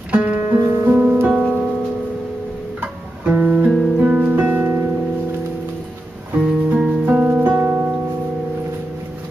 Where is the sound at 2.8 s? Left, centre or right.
Right.